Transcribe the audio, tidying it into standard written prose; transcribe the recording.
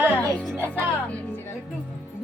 একটু।